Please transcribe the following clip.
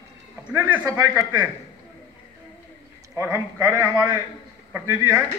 अपने लिए सफाई करते हैं। और हम कह रहे हैं हमारे प्रतिनिधि हैं।